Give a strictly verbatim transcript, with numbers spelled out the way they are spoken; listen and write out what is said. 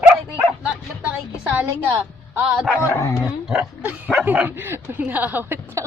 Ba't nakikisali ka? Ah, doon. Minawat niya.